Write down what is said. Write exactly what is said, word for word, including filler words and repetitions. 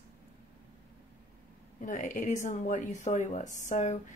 You know, it isn't what you thought it was. So